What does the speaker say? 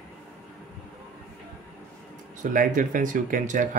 So like that friends, you can check.